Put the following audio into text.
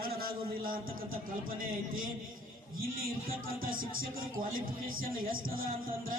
ಆಗೋದಿಲ್ಲ ಅಂತಕ್ಕಂಥ ಕಲ್ಪನೆ ಐತಿ. ಇಲ್ಲಿ ಇರ್ತಕ್ಕಂಥ ಶಿಕ್ಷಕರ ಕ್ವಾಲಿಫಿಕೇಶನ್ ಎಷ್ಟದ ಅಂತಂದ್ರ.